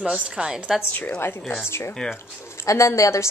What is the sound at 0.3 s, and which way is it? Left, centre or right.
Speech, centre.